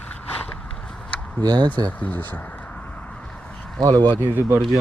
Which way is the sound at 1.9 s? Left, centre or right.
Left.